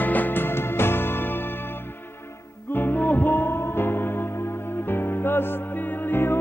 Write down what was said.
Gumuhong kastilyo.